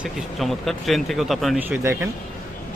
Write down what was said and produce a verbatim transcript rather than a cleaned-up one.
কি চমৎকার। ট্রেন থেকেও তো আপনারা নিশ্চয়ই দেখেন।